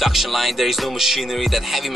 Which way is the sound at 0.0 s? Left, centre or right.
Centre.